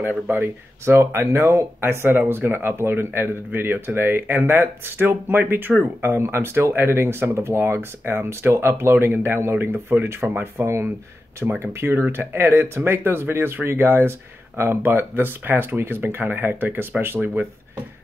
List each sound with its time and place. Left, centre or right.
0.3 s speech: right
10.6 s speech: right